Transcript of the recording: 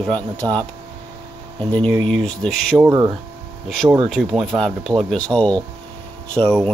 Right in the top, and then you use the shorter 2.5 to plug this hole. So.